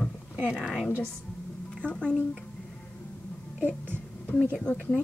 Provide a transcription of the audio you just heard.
And I'm just outlining it to make it look nice.